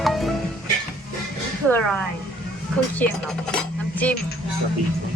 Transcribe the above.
นี่คืออะไร เครื่องเคียงเหรอ น้ำจิ้ม กะปิ